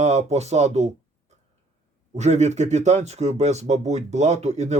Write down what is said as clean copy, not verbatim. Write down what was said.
Посаду вже від капітанської, без, мабуть, блату і не.